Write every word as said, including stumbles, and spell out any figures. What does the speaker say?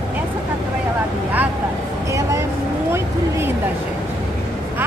Essa Cattleya labiata, ela é muito linda, gente.